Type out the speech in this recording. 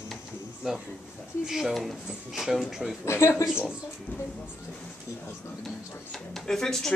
No. Shown true for n equals 1. He has not used it. If it's true.